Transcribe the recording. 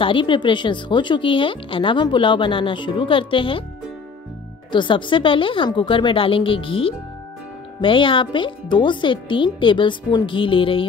सारी प्रिपरेशंस हो चुकी हैं एंड अब हम पुलाव बनाना शुरू करते हैं। तो सबसे पहले हम कुकर में डालेंगे घी। मैं यहाँ पे 2 से 3 टेबलस्पून घी ले रही।